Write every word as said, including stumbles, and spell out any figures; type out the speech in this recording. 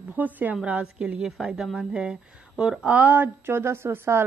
बहुत से अमराज के लिए फ़ायदेमंद है और आज चौदह सौ साल।